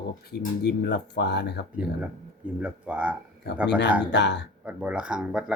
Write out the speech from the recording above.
พิมพ์ยิ้มรับฟ้านะครับ พิมพ์รับฟ้า ครับ พระประธาน มีหน้ามีตา วัดบัวระฆังวัด